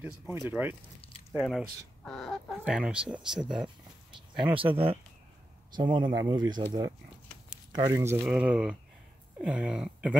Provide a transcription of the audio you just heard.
Disappointed, right? Thanos. Thanos said that. Thanos said that? Someone in that movie said that. Guardians of